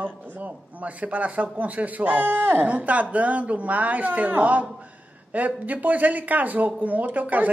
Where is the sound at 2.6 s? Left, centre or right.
Right.